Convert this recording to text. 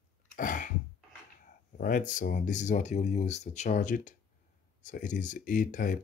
Right, so this is what you'll use to charge it. So it is A-type.